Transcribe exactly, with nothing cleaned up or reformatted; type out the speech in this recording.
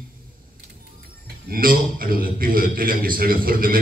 No a los despidos de Telam, que salga fuertemente.